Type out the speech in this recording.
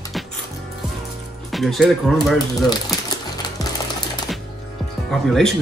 They say the coronavirus is a population.